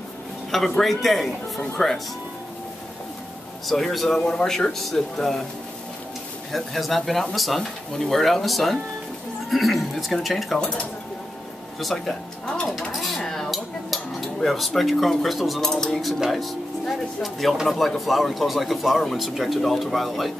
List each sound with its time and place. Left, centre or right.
0.5 s speech: centre
3.6 s a man's voice: centre
6.5 s speech: centre
10.6 s speech: centre
11.8 s speech: centre
12.9 s dishes: centre
17.2 s speech: centre